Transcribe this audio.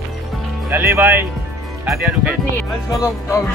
चलिए भाई, काटिया।